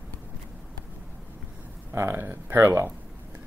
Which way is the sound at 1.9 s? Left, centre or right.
Right.